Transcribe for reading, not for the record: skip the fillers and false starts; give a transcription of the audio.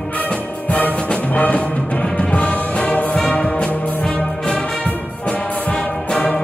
(no speech)